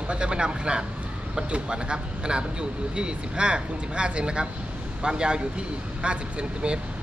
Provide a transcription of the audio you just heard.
ก็จะมานำขนาดบรรจุก่อนนะครับ ขนาดบรรจุอยู่ที่ 15คูณ15 เซนนะครับ ความยาวอยู่ที่ 50 เซนติเมตร